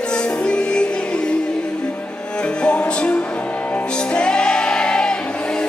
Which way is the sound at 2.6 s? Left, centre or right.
Centre.